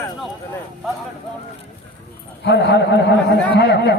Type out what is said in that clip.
Hello.